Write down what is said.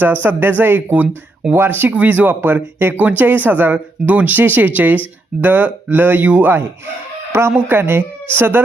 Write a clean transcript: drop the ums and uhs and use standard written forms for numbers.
सध्याचा एकूण वार्षिक वीज वापर 39,246 DLU आहे. प्रामुख्याने सदर.